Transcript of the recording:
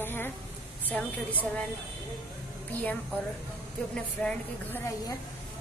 हैं 7:37 PM और अभी अपने फ्रेंड के घर आई है।